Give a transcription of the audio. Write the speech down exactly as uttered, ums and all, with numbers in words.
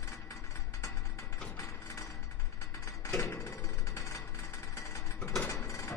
(no speech)